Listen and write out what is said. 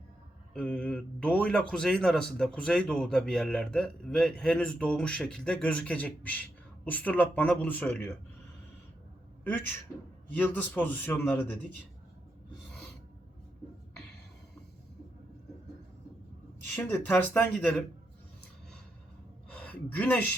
Doğu ile kuzeyin arasında, kuzeydoğuda bir yerlerde ve henüz doğmuş şekilde gözükecekmiş. Usturlap bana bunu söylüyor. 3. Yıldız pozisyonları dedik. Şimdi tersten gidelim. Güneş.